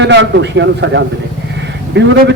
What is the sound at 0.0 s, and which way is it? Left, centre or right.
A man's voice, right.